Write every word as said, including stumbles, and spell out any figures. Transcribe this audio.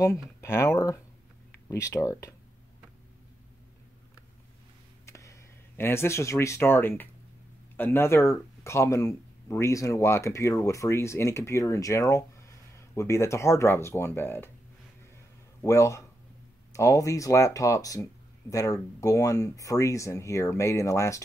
Power, restart. And as this was restarting, another common reason why a computer would freeze, any computer in general, would be that the hard drive is going bad. Well, all these laptops that are going freezing here, made in the last